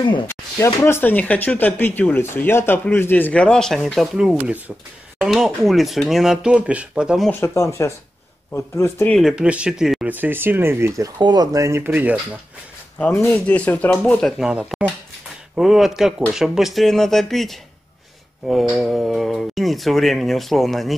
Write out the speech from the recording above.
Я просто не хочу топить улицу. Я топлю здесь гараж, а не топлю улицу. Все равно улицу не натопишь, потому что там сейчас вот плюс 3 или плюс 4 улицы и сильный ветер. Холодно и неприятно. А мне здесь вот работать надо. Вывод какой? Чтобы быстрее натопить, единицу времени условно, не